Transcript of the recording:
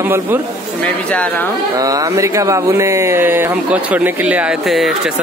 संबलपुर। मैं भी जा रहा हूँ। अमेरिका बाबू ने हमको छोड़ने के लिए आए थे स्टेशन।